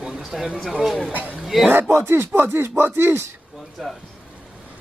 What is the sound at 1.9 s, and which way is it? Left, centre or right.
Speech, right.